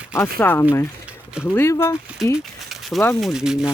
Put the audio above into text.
А саме глива і фламуліна.